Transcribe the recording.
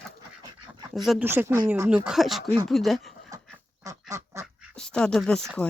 Задушать мені одну качку, і буде стадо без качок.